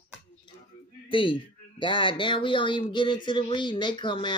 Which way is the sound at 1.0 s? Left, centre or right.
Left.